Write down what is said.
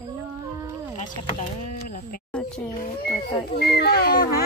Sắp tới là cái chị tôi.